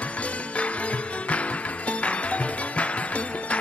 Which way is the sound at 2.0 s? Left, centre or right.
Left.